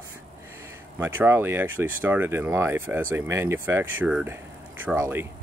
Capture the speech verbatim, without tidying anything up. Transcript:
My trolley actually started in life as a manufactured trolley.